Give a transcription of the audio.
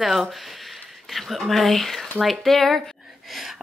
So I'm gonna put my light there.